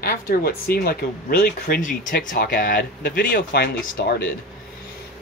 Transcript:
After what seemed like a really cringy TikTok ad, the video finally started.